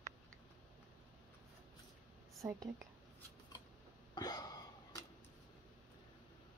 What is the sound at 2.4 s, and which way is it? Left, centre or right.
Speech, centre.